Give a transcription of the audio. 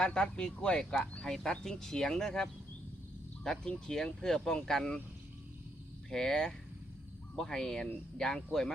การตัดปลีกล้วยก็ให้ตัดเฉียงๆนะครับ ตัดเฉียงๆเพื่อป้องกัน แผล บ่ให้ยางกล้วย